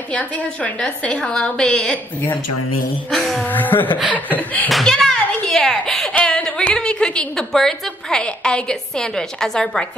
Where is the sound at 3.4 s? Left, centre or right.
Left.